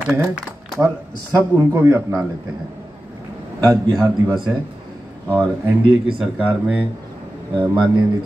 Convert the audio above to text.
हैं और सब उनको भी अपना लेते हैं। आज बिहार दिवस है और एनडीए की सरकार में माननीय।